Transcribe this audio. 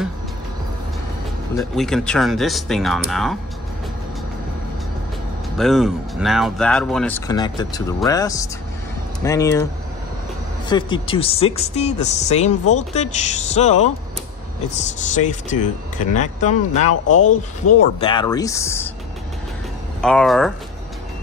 We can turn this thing on now. Boom. Now that one is connected to the rest. Menu 5260, the same voltage, so it's safe to connect them. Now all four batteries are